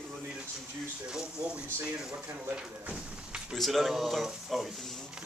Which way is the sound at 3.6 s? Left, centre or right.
Centre.